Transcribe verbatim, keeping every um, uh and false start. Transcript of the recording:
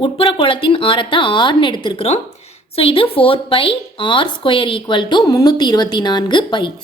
உட்புற கோளத்தின் ஆரத்தை ஆர்னு எடுத்திருக்கிறோம். ஸோ இது four pi r square equal to முந்நூற்றி இருபத்தி நான்கு பை.